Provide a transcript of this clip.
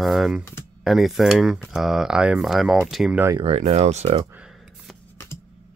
On anything. I'm all Team Knight right now, so.